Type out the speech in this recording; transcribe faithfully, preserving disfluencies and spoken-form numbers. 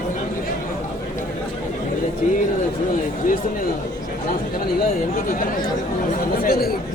చూపిస్తున్నా అలా. ఇగో వెనకకి ఇక్కడ.